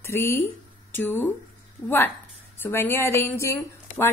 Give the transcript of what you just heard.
3, 2, 1. So when you're arranging 1,